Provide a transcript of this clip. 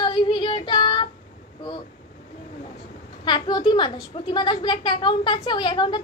ওই ভিডিওটা, হ্যাঁ, প্রতিমা দাস বলে একটা অ্যাকাউন্ট আছে, ওই অ্যাকাউন্টটা।